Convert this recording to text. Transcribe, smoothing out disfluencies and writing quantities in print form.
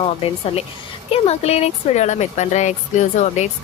அப்படின்னு சொல்லி. ஓகே மக்களே, நெக்ஸ்ட் வீடியோவில் மீட் பண்ணுறேன். Exclusive updates.